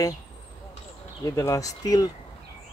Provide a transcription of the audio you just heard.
E de la Stihl.